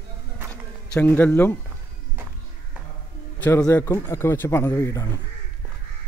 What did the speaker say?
ചെങ്കല്ലും ചെറുതേക്കും ഒക്കെ വെച്ച് പണിത വീടാണ്.